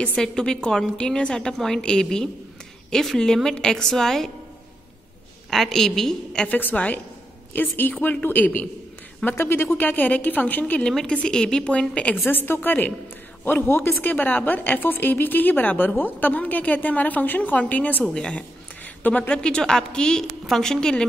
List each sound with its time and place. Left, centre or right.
0.0 s a woman's voice: centre
5.5 s a woman's voice: centre
6.5 s a woman's voice: left
9.4 s a woman's voice: left
12.3 s a woman's voice: left
18.0 s a woman's voice: centre